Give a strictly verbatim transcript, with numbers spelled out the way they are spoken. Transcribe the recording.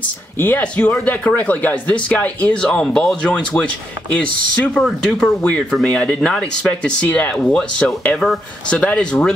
Yes, you heard that correctly, guys. This guy is on ball joints, which is super duper weird for me. I did not expect to see that whatsoever. So that is really